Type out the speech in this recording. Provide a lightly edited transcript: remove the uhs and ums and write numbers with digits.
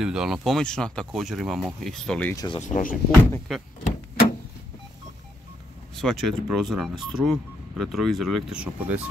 Individualno pomična, također imamo i stoliće za stražnje putnike. Sva četiri prozora na struju, retrovizor električno podesivi.